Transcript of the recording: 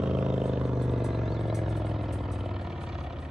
(no speech)